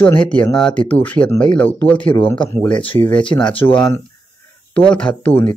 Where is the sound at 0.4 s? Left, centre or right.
Centre.